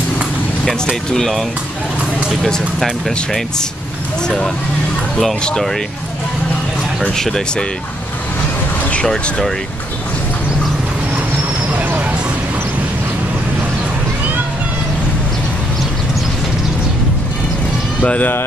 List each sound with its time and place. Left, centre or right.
0.7 s speech: centre
2.4 s speech: centre
7.2 s speech: centre
18.0 s speech: left